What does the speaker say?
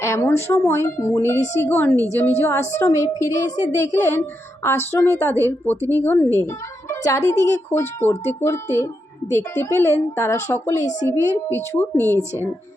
এমন সময় মুনি ঋষিগণ নিজ নিজ আশ্রমে ফিরে এসে দেখলেন আশ্রমে তাদের পত্নীগণ নেই। চারিদিকে খোঁজ করতে করতে দেখতে পেলেন তারা সকলেই শিবের পিছু নিয়েছেন।